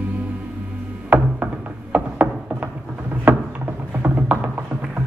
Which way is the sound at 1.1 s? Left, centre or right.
Right.